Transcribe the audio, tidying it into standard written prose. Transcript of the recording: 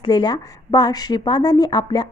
असलेल्या बाळ श्रीपादांनी आपल्या.